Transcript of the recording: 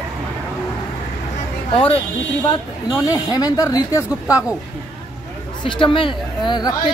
और दूसरी बात, इन्होंने हेमेंद्र रितेश गुप्ता को सिस्टम में रख के।